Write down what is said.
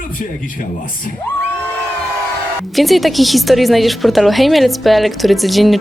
Róbcie jakiś hałas. Więcej takich historii znajdziesz w portalu hejmielec.pl, który codziennie